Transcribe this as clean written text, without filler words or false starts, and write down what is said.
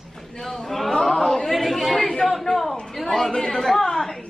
No. Do it again. We don't know. Do it again. Why?